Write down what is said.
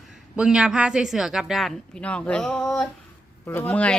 เบิ่งยาผ้าใส่เสื้อกลับด้าน พี่น้องเอ้ย โอ้ย เมื่อย